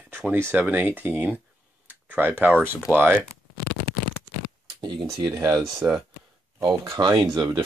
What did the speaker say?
2718 Tripower supply. You can see it has all kinds of